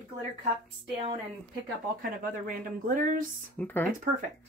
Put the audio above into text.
Glitter cups down and pick up all kind of other random glitters. Okay. It's perfect.